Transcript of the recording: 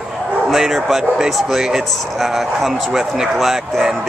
Later, but basically it's comes with neglect and